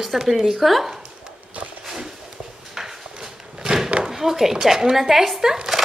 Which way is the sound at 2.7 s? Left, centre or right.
Centre.